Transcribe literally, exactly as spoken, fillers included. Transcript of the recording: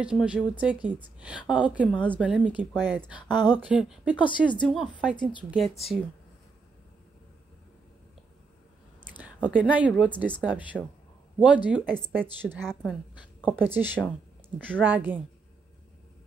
She will take it. Oh, okay, my husband, let me keep quiet. Ah, okay, because she's the one fighting to get you. Okay, now you wrote this caption. What do you expect should happen? Competition, dragging.